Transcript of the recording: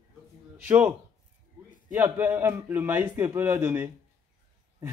Chaud. Il y a le maïs que je peux leur donner.